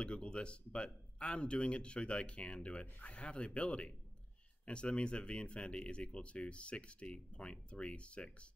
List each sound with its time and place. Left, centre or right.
0.0 s speech: centre